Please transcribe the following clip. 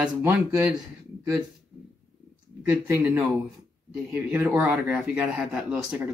That's one good thing to know. If you have an Aura Autograph, you got to have that little sticker to